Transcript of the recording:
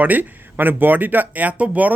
Body, মানে বডিটা এত বড়।